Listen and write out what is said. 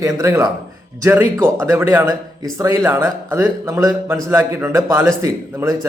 കേന്ദ്രങ്ങളാണ്. ജെറീക്കോ അതെവിടെയാണ്? ഇസ്രയേലാണ്. അത് നമ്മൾ മനസ്സിലാക്കിയിട്ടുണ്ട്. പാലസ്തീൻ നമ്മൾ